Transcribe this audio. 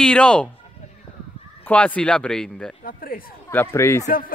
Tiro! Quasi la prende. L'ha presa. L'ha presa.